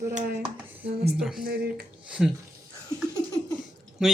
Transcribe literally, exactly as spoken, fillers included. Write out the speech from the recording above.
Збираємо на наступний рік.